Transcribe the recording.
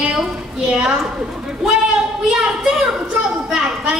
Yeah. Well, we had a terrible trouble back then.